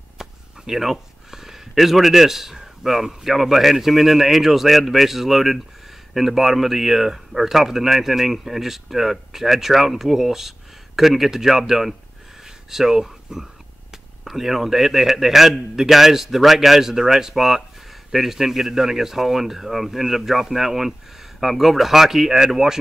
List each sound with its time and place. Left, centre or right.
0.2 s speech: centre
12.4 s a sound: centre
14.2 s speech: centre